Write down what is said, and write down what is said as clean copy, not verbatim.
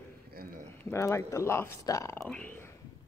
But I like the loft style.